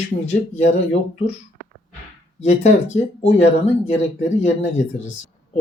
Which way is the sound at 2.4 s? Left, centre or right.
Left.